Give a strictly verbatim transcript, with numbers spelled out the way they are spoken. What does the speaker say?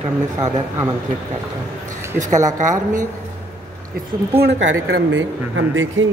में सादर आमंत्रित करता हूँ। इस कलाकार में, इस संपूर्ण कार्यक्रम में हम देखेंगे।